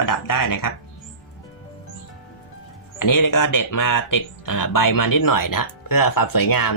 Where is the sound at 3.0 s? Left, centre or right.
Left.